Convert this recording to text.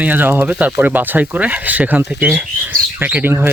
নিয়ে যাওয়া হবে, তারপরে বাছাই করে সেখান থেকে প্যাকেটিং হয়ে।